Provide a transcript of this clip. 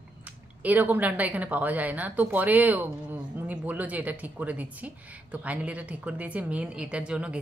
এরকম ডান্ডা এখানে পাওয়া যায় না। তো পরে উনি বললো যে এটা ঠিক করে দিচ্ছি, তো ফাইনালি এটা ঠিক করে দিয়েছে। মেন এটার জন্য।